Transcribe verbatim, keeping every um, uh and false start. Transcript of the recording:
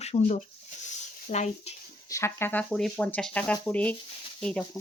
সুন্দর লাইট, ষাট টাকা করে, পঞ্চাশ টাকা করে, এইরকম।